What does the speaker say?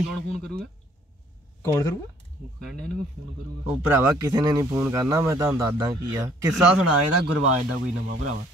کون فون کرو گا؟ کون کرو گا؟ اوہ کہندے نیں کوئی فون کرو گا۔ اوہ بھراوا، کسے نے نہیں فون کرنا۔ میں تہانوں دسدا کی آ، قصہ سنا ایہدا گرباز دا کوئی نواں بھراوا۔